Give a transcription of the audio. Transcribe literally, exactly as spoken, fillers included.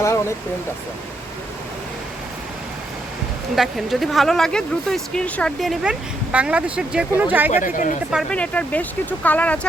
Colour অনেক print আছে। দেখেন, যদি ভালো লাগে দ্রুত স্ক্রিনশট দিয়ে নেবেন। বাংলাদেশের যে কোনো জায়গা থেকে নিতে পারবেন। এটার বেশ কিছু কালার আছে।